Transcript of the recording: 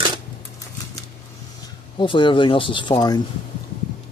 Hopefully everything else is fine.